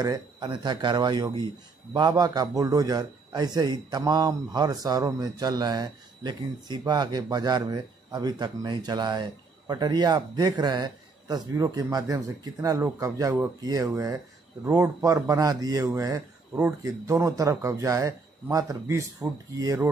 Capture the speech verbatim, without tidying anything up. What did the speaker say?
अन्यथा कार्रवाई होगी। बाबा का बुलडोजर ऐसे ही तमाम हर शहरों में चल रहे हैं, लेकिन सिपाह के बाजार में अभी तक नहीं चला है। पटरिया आप देख रहे हैं तस्वीरों के माध्यम से कितना लोग कब्जा हुआ किए हुए हैं, रोड पर बना दिए हुए हैं। रोड के दोनों तरफ कब्जा है, मात्र बीस फुट की ये रोड।